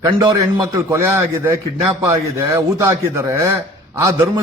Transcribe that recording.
ಕಂಡವ್ರ ಹೆಣ್ಮಕ್ಳು ಕೊಲೆ ಆಗಿದೆ, ಕಿಡ್ನಾಪ್ ಆಗಿದೆ, ಊತ ಹಾಕಿದ್ದಾರೆ. ಆ ಧರ್ಮ.